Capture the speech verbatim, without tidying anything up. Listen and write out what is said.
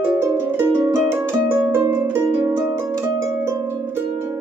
(no speech)